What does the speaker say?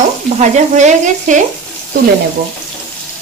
ভাজা হয়ে গেছে, তুলে নেব।